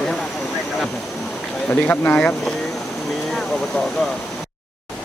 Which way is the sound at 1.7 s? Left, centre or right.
Left.